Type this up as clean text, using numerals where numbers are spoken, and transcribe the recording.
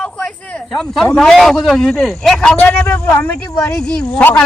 ચમ ચમ ગાવ આવું છે તે? એ ખબર નહીં, પેલી ટોમેટી બળી જી. સો.